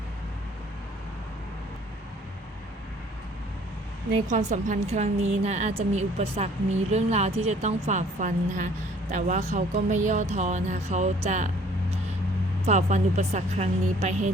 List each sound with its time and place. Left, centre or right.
4.3 s speech: right
12.6 s speech: right